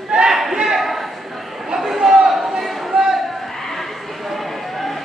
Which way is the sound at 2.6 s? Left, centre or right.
Centre.